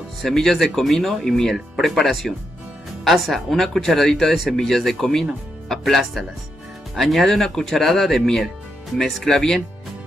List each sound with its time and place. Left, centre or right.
0.2 s speech: centre